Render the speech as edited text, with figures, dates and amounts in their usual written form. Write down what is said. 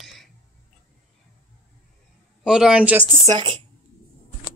Hold on just a sec.